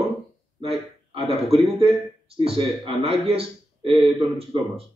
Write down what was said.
Να ανταποκρίνεται στις ανάγκες των επισκεπτών μας.